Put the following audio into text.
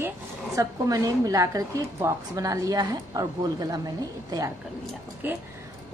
सबको मैंने मिला करके एक बॉक्स बना लिया है और गोल गला मैंने तैयार कर लिया। ओके।